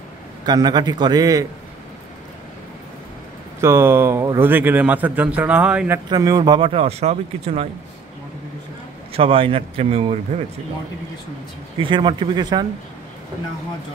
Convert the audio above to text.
কান্নাকাটি করে, তো রোদে গেলে মাথার যন্ত্রণা হয়। ন্যাট্রামিউর ভাবাটা অস্বাভাবিক কিছু নয়, সবাই ন্যাট্রামিউর ভেবেছে। কিসের মর্টিফিকেশন? না হওয়া।